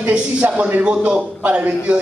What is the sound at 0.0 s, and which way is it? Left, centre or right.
A man's voice, right.